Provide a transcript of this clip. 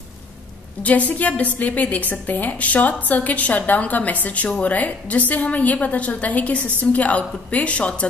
जैसे कि आप डिस्प्ले पे देख सकते हैं, short circuit shutdown का मैसेज शो हो रहा है, जिससे हमें ये पता चलता है कि सिस्टम के आउटपुट पे शॉर्ट।